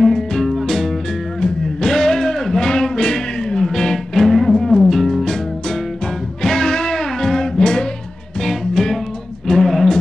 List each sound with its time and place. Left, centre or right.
0.0 s music: left
0.5 s music: centre; by 7.9 s left
8.4 s music: centre